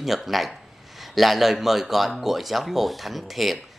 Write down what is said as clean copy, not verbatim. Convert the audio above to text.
Nhật này là lời mời gọi của Giáo hội Thánh Thiện.